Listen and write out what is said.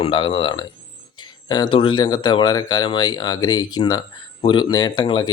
ഉണ്ടാകുന്നതാണ്. തൊഴിൽ രംഗത്ത് വളരെ കാലമായി ആഗ്രഹിക്കുന്ന ഒരു നേട്ടങ്ങളൊക്കെ.